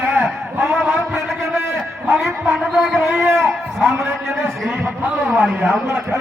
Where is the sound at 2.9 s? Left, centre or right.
Centre.